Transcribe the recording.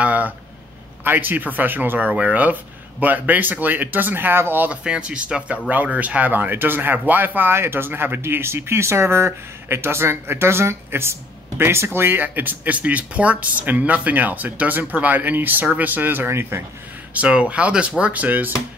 IT professionals are aware of. But basically, it doesn't have all the fancy stuff that routers have on it. It doesn't have Wi-Fi. It doesn't have a DHCP server. It's basically, it's these ports and nothing else. It doesn't provide any services or anything. So how this works is,